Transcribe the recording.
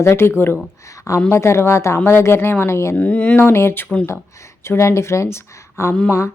మొదటి గురువు. అమ్మ తర్వాత అమ్మ దగ్గరనే మనం ఎన్నో నేర్చుకుంటాం. చూడండి ఫ్రెండ్స్, అమ్మ.